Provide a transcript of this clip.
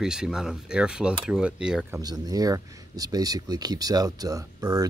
Increase the amount of airflow through it. The air comes in the air. This basically keeps out birds.